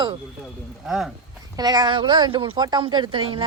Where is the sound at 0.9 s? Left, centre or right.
Centre.